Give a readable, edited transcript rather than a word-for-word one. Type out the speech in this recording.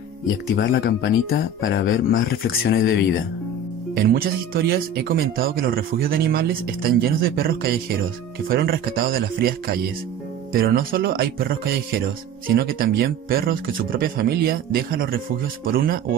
y activar la campanita para ver más reflexiones de vida. En muchas historias he comentado que los refugios de animales están llenos de perros callejeros que fueron rescatados de las frías calles. Pero no solo hay perros callejeros, sino que también perros que su propia familia deja los refugios por una u